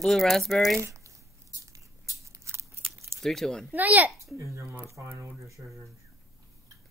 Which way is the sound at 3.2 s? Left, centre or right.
Centre.